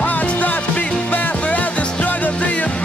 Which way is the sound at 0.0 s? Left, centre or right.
Left.